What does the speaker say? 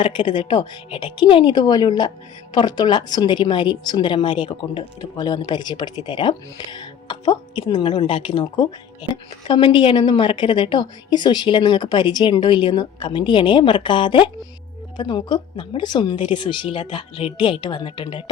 മറക്കരുത് കേട്ടോ. ഇടയ്ക്ക് ഞാൻ ഇതുപോലുള്ള പുറത്തുള്ള സുന്ദരിമാരെയും സുന്ദരന്മാരെയൊക്കെ കൊണ്ട് ഇതുപോലെ ഒന്ന് പരിചയപ്പെടുത്തി തരാം. അപ്പോൾ ഇത് നിങ്ങൾ ഉണ്ടാക്കി നോക്കൂ. കമൻറ്റ് ചെയ്യാനൊന്നും മറക്കരുത് കേട്ടോ. ഈ സുശീല നിങ്ങൾക്ക് പരിചയമുണ്ടോ ഇല്ലയോന്ന് കമൻറ്റ് ചെയ്യണേ മറക്കാതെ. അപ്പോൾ നോക്കൂ, നമ്മുടെ സുന്ദരി സുശീല ദാ റെഡി ആയിട്ട് വന്നിട്ടുണ്ട് കേട്ടോ.